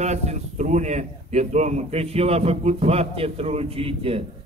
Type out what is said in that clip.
În strune pe Domnul, căci El a făcut fapte strălucite.